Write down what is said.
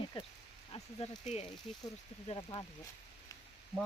हे कर असं जरा ते हे करूस तर जरा बांध वर.